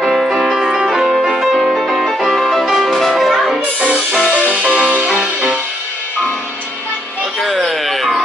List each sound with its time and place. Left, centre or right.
0.0 s music: centre
4.2 s music: left
4.9 s music: right
7.3 s a sound: centre